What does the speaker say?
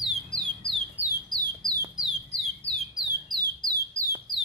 (no speech)